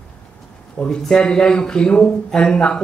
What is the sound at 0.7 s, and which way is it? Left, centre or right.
Speech, centre.